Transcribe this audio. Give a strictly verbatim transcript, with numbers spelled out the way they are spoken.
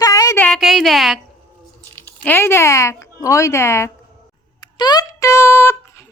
এই দেখ, এই দেখ, এই দেখ, ওই দেখ, টুট টুট।